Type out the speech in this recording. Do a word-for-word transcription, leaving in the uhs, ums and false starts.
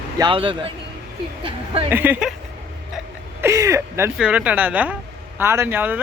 ಯಾವ್ದದ? ನನ್ನ ಫೇವ್ರೇಟ್ ಹಾಡ ಅದ. ಹಾಡನ್ ಯಾವ್ದದ?